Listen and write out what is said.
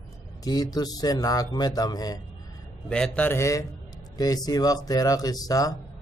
की तुझसे नाक में दम है। बेहतर है कि इसी वक्त तेरा किस्सा।